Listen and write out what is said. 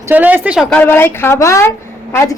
চলে এসছে সকালবেলায় খাবার। আজ।